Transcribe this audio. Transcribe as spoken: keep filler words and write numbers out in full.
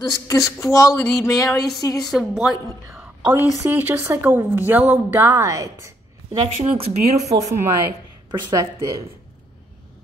This, this quality, man. All you see is a white. All you see is just like a yellow dot. It actually looks beautiful from my perspective.